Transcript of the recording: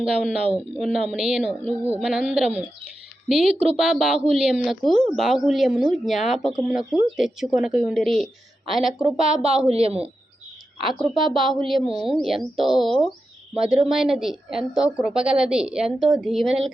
ఉన్నాము. నేను, నువ్వు, మనందరము. నీ కృపా బాహుల్యమును జ్ఞాపకమునకు తెచ్చుకొనకయుండిరి. ఆయన కృపా బాహుల్యము, ఆ కృపా బాహుల్యము ఎంతో మధురమైనది, ఎంతో కృపగలది, ఎంతో దీవెనలు.